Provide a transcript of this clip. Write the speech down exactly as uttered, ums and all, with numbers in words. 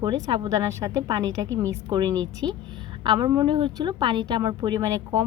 করে সাবুদানার সাথে পানিটাকে মিক্স করে নিচ্ছি। আমার মনে হচ্ছিল পানিটা আমার পরিমাণে কম।